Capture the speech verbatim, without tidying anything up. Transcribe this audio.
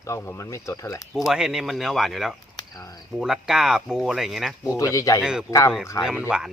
ดองผมมันไม่สดเท่าไหร่ ปูประเภทนี้มันเนื้อหวานอยู่แล้ว ใช่ ปูรัดก้าปูอะไรอย่างเงี้ยนะ ปูตัวใหญ่ๆ เออปู กล้าม ตัวใหญ่ ขา เนื้อมันหวาน